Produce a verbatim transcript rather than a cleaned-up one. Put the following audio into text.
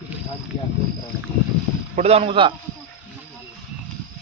पुढे जाऊन घुसा.